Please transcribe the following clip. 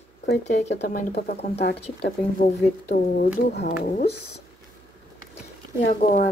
Cortei aqui o tamanho do papel contact, que dá pra envolver todo o house. E agora,